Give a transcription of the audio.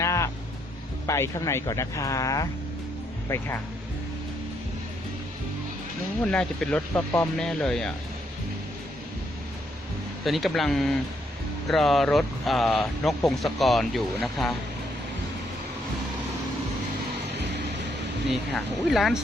น้า ไปข้างในก่อนนะคะ ไปค่ะ นู่นน่าจะเป็นรถป้าป้อมแน่เลยอ่ะ ตอนนี้กำลัง รอรถ นกพงศกรอยู่นะคะ นี่ค่ะอุ้ยร้าน